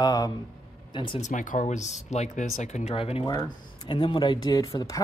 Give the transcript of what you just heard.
And since my car was like this, I couldn't drive anywhere. And then what I did for the